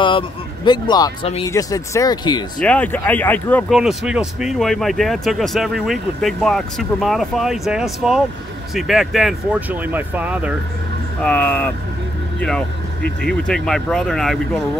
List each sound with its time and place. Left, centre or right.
0.7 s speech: centre
2.6 s speech: centre
11.2 s speech: centre